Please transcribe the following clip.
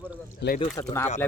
लय दिवसातून आपल्या.